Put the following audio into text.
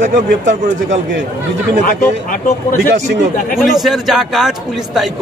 গ্রেপ্তার করেছে কালকে বিজেপি নেতাকে বিকাশ সিংহ। পুলিশের যা কাজ পুলিশ তাই।